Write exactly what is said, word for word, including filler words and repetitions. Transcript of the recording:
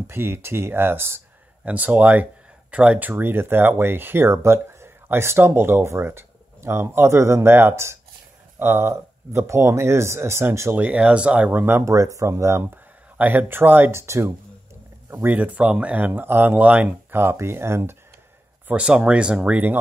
P T S. And so I tried to read it that way here, but I stumbled over it. Um, other than that, uh, the poem is essentially as I remember it from them. I had tried to read it from an online copy, and for some reason reading